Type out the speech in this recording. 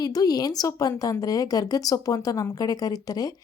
ಇದು ಏನು ಸೊಪ್ಪು ಅಂತಂದರೆ ಗರ್ಗದ ಸೊಪ್ಪು ಅಂತ ನಮ್ಮ ಕಡೆ ಕರೀತಾರೆ.